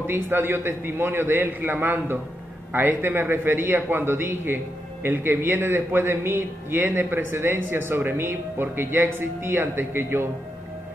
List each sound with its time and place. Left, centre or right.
0.0 s a man's voice: right